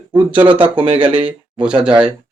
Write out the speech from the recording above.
উজ্জ্বলতা কমে গেলে বোঝা যায়।